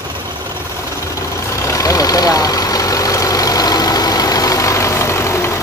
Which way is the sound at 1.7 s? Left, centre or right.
Left.